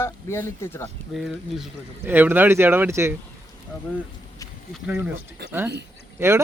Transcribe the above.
BA ലിറ്ററേച്ചറാ. English literature. എവിടുന്നാ പഠിച്ചേ? എവിടെ പഠിച്ചേ? അത് ഇഗ്നോ യൂണിവേഴ്സിറ്റി. എവിടെ?